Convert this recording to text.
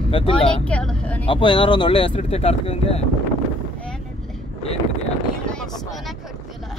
ಗೊತ್ತಿಲ್ಲ. ಅಪ್ಪ ಏನಾರು ಒಂದು ಒಳ್ಳೆ ಹೆಸರು ಇಡ್ತೀಯ ಕಾರ್ತಿಕಂಗೆ? ಏನಿಲ್ಲ. ಏನಿದೆಯಾ? ಗೊತ್ತಿಲ್ಲ.